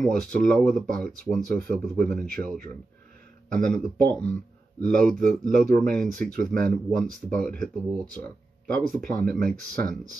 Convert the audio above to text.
Was to lower the boats once they were filled with women and children, and then at the bottom, load the remaining seats with men once the boat had hit the water. That was the plan. It makes sense.